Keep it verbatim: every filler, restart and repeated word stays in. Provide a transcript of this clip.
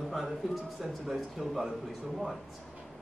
The fact that fifty percent of those killed by the police are white.